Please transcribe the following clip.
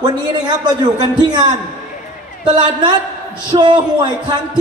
วันนี้นะครับเราอยู่กันที่งาน ตลาดนัดโชห่วยครั้งที่